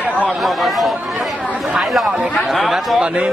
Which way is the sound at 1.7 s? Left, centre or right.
Centre.